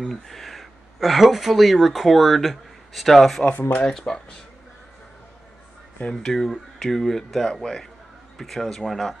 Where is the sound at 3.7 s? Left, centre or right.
Left.